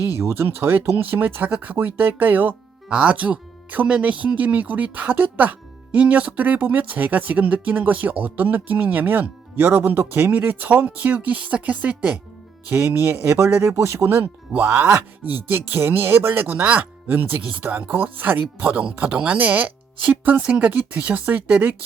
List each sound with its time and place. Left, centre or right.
0.2 s speech: right
0.4 s speech: right
12.7 s speech: right
14.7 s speech: right
15.2 s speech: right